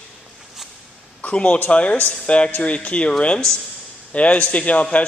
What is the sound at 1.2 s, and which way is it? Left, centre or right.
A man's voice, left.